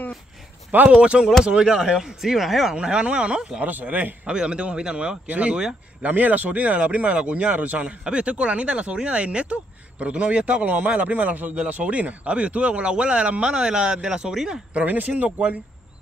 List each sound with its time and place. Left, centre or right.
0.8 s speech: centre
3.6 s speech: right
6.0 s speech: right; by 14.6 s centre
14.7 s speech: right